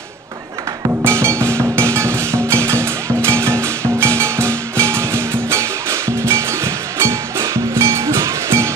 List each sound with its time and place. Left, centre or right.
1.0 s music: right